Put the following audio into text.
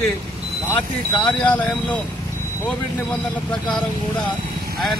Party కార్యాలయంలో Covid నిబంధనల ప్రకారం కూడా ఆయన.